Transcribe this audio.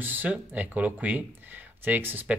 eccolo qui, ZX.